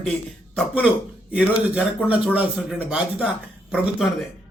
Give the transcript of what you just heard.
తప్పులు ఈరోజు జరగకుండా చూడాల్సినటువంటి బాధ్యత ప్రభుత్వానిదే.